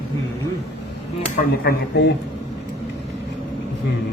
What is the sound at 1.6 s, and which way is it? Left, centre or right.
Speech, left.